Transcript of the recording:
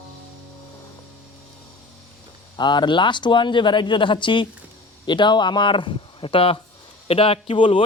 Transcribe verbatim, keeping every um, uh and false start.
আর last one যে ভ্যারাইটিটা দেখাচ্ছি, এটাও আমার একটা, এটা কি বলবো।